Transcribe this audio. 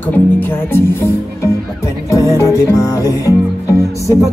Communicatif, ma peine à démarrer. C'est pas.